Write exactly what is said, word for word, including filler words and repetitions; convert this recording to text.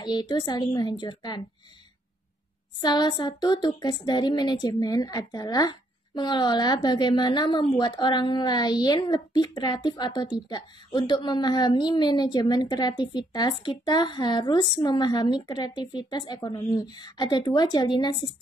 Yaitu saling menghancurkan. Salah satu tugas dari manajemen adalah mengelola bagaimana membuat orang lain lebih kreatif atau tidak. Untuk memahami manajemen kreativitas, kita harus memahami kreativitas ekonomi. Ada dua jalinan sistem.